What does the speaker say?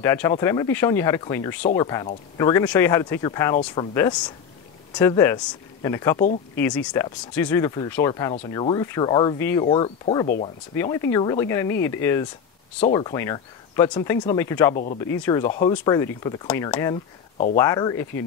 Dad Channel. Today I'm going to be showing you how to clean your solar panels. And we're going to show you how to take your panels from this to this in a couple easy steps. So these are either for your solar panels on your roof, your RV, or portable ones. The only thing you're really going to need is solar cleaner, but some things that'll make your job a little bit easier is a hose spray that you can put the cleaner in, a ladder if you